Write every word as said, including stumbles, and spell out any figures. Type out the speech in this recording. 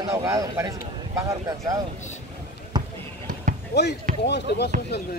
Ahogado, parece pájaro cansado. Oye, oh, este vaso es el de.